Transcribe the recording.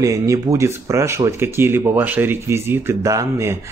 Не будет спрашивать какие-либо ваши реквизиты, данные.